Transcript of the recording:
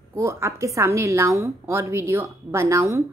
को आपके सामने लाऊं और वीडियो बनाऊं।